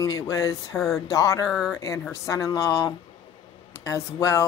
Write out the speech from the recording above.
It was her daughter and her son-in-law as well.